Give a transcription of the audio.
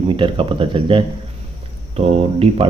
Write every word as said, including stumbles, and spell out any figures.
Metre का पता चल जाए। तो डी।